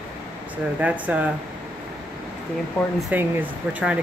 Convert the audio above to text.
So that's the important thing is we're trying to